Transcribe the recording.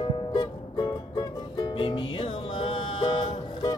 Vem me amar.